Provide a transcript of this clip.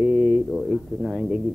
8 or 8 to 9, they give.